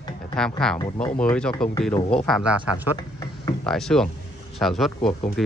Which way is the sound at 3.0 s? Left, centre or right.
Centre.